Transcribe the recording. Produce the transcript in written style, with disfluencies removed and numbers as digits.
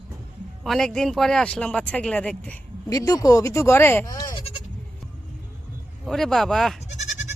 অনেক দিন পরে আসলাম বাচ্চাগুলা দেখতে। বিদ্যু কো, বিদ্যু ঘরে? ওরে বাবা।